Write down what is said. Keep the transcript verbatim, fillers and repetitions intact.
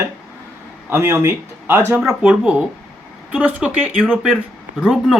আমি অমিত। আজ আমরা পড়ব তুরস্ককে ইউরোপের রুগ্ন।